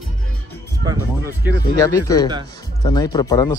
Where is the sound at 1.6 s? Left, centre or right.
Centre.